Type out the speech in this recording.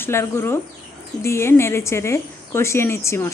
মশলার গুঁড়ো দিয়ে নেড়ে চেড়ে কষিয়ে নিচ্ছি।